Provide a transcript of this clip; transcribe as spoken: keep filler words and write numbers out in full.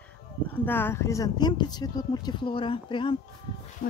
Да, хризантемки цветут, мультифлора. Прям.